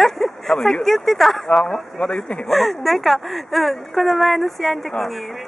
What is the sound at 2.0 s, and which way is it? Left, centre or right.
Speech, left.